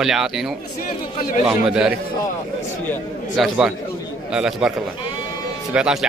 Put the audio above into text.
اللي عاطينه، اللهم بارك. لا تبارك، لا لا تبارك الله. 17.